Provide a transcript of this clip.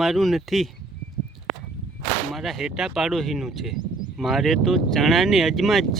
મારું નથી, મારા હેઠા પાડોશીનું છે. મારે તો ચણાને અજમા જ.